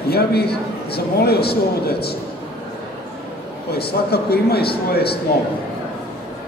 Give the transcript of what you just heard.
Ja bih zamolio svu ovu decu, koji svakako imaju svoje snove.